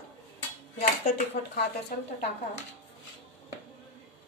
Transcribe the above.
जास्त तिखट खात असाल तर टाका.